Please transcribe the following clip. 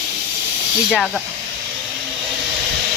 ಈ ಜಾಗ.